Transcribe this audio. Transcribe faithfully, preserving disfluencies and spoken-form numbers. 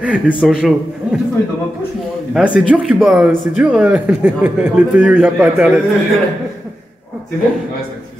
Ils sont chauds. Mon téléphone est dans ma poche, moi. Ah, c'est dur Cuba, c'est dur euh, les pays où il n'y a pas internet. C'est bon? Ouais, c'est activé.